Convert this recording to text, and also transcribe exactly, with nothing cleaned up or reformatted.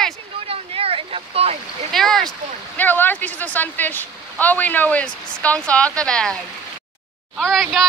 You can go down there and have fun. There are there are a lot of species of sunfish. All we know is skunks off the bag. All right, guys.